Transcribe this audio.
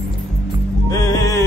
Hey.